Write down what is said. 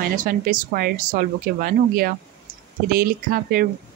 -1 पे square solve होके 1 हो गया। फिर ए लिखा, फिर।